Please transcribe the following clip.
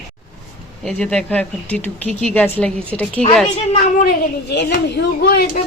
এই যে দেখো এখন টিটু কি কি গাছ লাগিয়েছে। এটা কি গাছ? এর নামও রেখে দিয়েছি, এর নাম হিউগো, এর নাম।